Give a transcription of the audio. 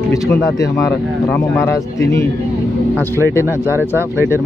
बिचकुंदाती हमार रामू महाराज तिनी आज फ्लाइटेन जारेचा, फ्लाइटेर।